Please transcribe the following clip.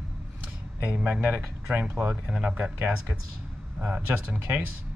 A magnetic drain plug, and then I've got gaskets just in case.